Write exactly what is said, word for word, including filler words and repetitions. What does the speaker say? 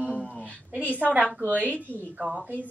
Thế thì sau đám cưới thì có cái